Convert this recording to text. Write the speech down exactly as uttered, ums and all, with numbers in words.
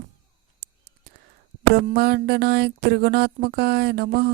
ब्रह्मांडनायक त्रिगुणात्मकाय नमः.